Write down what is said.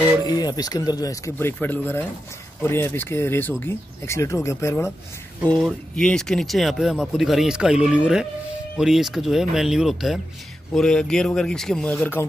और ये यहाँ पे इसके अंदर जो है इसके ब्रेक पैडल वगैरह है, और ये यहाँ पे इसके रेस होगी, एक्सीलेटर हो गया पैर वाला। और ये इसके नीचे यहाँ पे हम आपको दिखा रहे हैं इसका हाईलो लीवर है, और ये इसका जो है मेन लीवर होता है। और गियर वगैरह की इसके अगर काउंट।